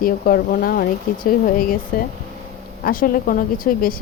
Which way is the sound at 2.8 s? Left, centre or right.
Left.